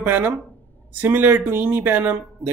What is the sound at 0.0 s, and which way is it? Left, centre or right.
Speech, right.